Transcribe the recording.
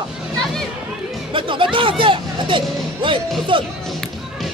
Maintenant, maintenant, la terre. La tête. Ouais, au sol.